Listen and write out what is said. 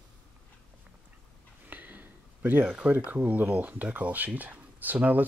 But yeah, quite a cool little decal sheet. So now let's